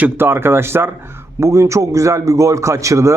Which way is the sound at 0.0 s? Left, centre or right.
Right.